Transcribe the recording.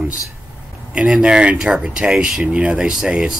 And in their interpretation, you know, they say it's